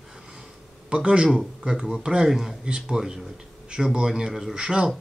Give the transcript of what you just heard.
Покажу, как его правильно использовать, чтобы он не разрушал.